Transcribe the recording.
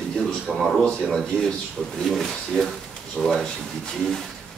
Дедушка Мороз, я надеюсь, что примет всех желающих детей.